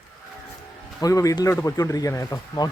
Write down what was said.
നമുക്കിപ്പോൾ വീട്ടിലോട്ട് പൊയ്ക്കൊണ്ടിരിക്കുകയാണ് കേട്ടോ.